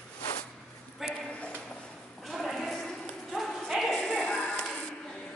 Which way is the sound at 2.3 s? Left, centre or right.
Centre.